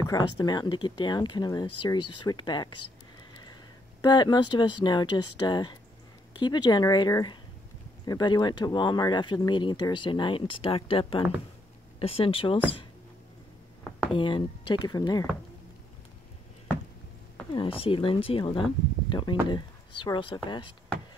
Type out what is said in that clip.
Across the mountain to get down, kind of a series of switchbacks. But most of us know, just keep a generator. Everybody went to Walmart after the meeting Thursday night and stocked up on essentials and take it from there. I see Lindsay, hold on. Don't mean to swirl so fast.